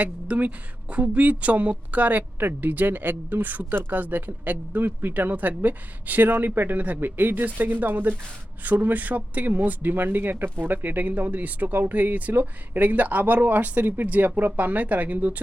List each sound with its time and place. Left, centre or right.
0.0 s speech: right